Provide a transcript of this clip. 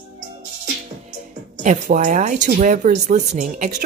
FYI to whoever is listening, extra